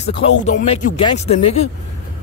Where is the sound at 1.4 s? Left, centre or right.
Left.